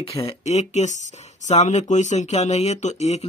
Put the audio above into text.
है, 1 के सामने कोई संख्या नहीं है तो 1।